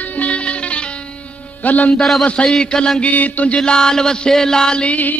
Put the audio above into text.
قلندر وسئي ڪلنگي، تنهنجي لال وسي لالي.